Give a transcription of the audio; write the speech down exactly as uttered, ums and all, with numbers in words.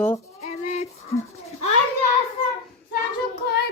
Evet. Ayrıca sen, sen çok kolay.